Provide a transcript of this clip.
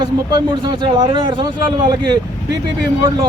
33 సంవత్సరాలు, 66 సంవత్సరాలు వాళ్ళకి పీపీపీ మోడ్లో.